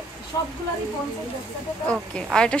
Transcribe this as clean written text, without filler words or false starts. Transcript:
সবগুলোরই 50 150 টাকা। ওকে, আর এটা।